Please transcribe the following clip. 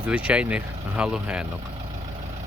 Звичайних галогенок.